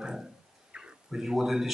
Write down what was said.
Hogy jó döntés.